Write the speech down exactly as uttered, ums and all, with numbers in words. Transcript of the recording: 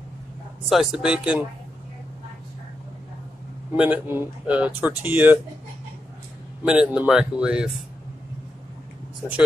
Slice of bacon, minute in uh, tortilla, minute in the microwave. So I'm sure.